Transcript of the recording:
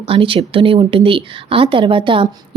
అని చెప్తూనే ఉంటుంది. ఆ తర్వాత.